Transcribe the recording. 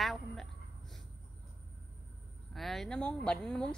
Không đó. Nó muốn bệnh, muốn.